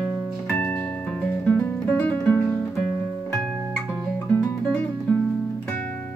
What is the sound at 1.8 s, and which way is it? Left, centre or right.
Music, centre.